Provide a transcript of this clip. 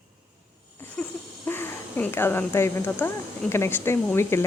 ఇంకా అదంతా అయిపోయిన తర్వాత ఇంకా నెక్స్ట్ డే మూవీకి వెళ్ళాం.